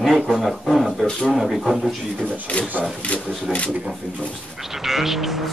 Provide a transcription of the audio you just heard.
Né con alcuna persona riconducibile allo staff del Presidente di Confindustria. Mr. Durst.